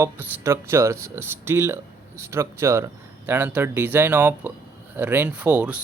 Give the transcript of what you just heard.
Of structures, steel structure, त्यानंतर design of reinforce.